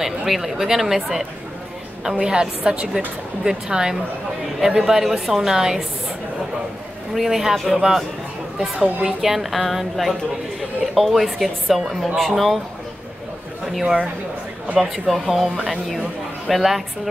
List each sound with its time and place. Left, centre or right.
0.0 s speech: centre
2.0 s a woman's voice: centre
7.2 s a woman's voice: centre
9.0 s speech: centre
13.7 s a woman's voice: centre